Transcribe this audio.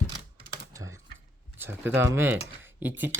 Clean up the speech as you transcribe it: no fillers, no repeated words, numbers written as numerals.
자, 그 다음에 이